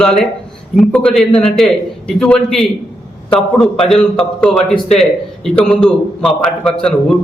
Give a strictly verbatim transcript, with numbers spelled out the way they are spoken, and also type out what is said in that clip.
చూడాలి. ఇంకొకటి ఏంటంటే, ఇటువంటి తప్పుడు ప్రజలను తప్పుతో పట్టిస్తే ఇక ముందు మా పార్టీ పక్షాన ఊరు.